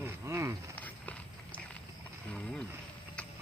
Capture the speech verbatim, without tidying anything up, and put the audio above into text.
อืม อืม